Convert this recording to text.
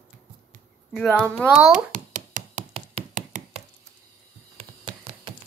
Drum roll.